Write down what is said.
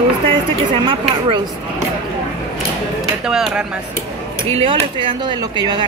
Me gusta este que se llama pot roast. Ya te voy a agarrar más. Y Leo le estoy dando de lo que yo agarré.